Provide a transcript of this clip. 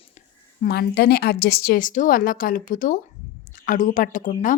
మంటని అడ్జస్ట్ చేస్తూ అలా కలుపుతూ అడుగు పట్టకుండా.